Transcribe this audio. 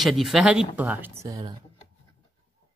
Di ferro e di plástico, será?